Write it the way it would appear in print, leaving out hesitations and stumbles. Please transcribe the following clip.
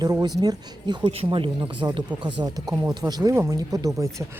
Розмір і хочу малюнок ззаду показати. Кому от важливо, мені подобається.